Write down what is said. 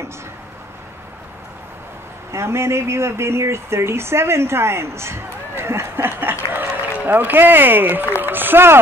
How many of you have been here 37 times? Okay, so.